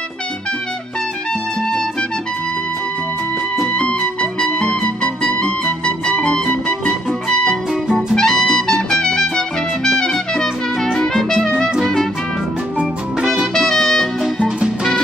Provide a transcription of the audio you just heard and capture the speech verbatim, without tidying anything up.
(no speech)